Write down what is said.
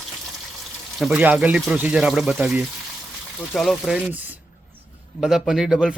અને પછી આગળની પ્રોસિજર આપણે બતાવીએ. તો ચાલો ફ્રેન્ડ્સ, બધા પનીર ડબલ.